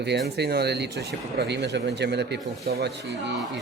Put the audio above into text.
Więcej, no ale liczę, że się poprawimy, że będziemy lepiej punktować i